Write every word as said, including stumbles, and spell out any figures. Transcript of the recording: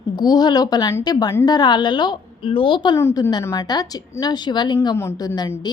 గుహ లోపల అంటే బండరాళ్ళలో లోపల ఉంటుందన్నమాట. చిన్న శివలింగం ఉంటుందండి.